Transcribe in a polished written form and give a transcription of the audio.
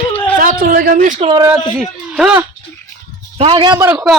ছাত্র লেগে miss call রাখছি। হ্যাঁ, আগে আবার।